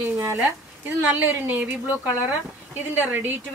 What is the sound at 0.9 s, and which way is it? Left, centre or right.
Speech, right.